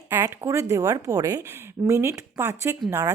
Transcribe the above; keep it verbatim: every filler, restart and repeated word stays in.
Add করে দেওয়ার পরে মিনিট পাঁচেক নাড়া।